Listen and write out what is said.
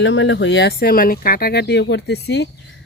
এলোমেলো হয়ে আছে, মানে কাটাকাটিও করতেছি।